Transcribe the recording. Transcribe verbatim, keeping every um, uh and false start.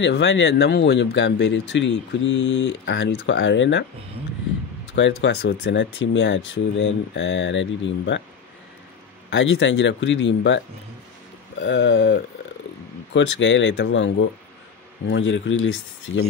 Vania namubonye bwa mbere turi kuri ahantu hitwa Arena, twari twasohotse na team yacu, then eh, araririmba. Agitangira kuririmba, eh, Coach Gael ahita avuga ngo mwongere kuri list tujye.